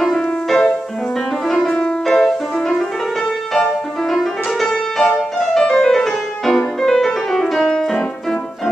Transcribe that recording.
(no speech)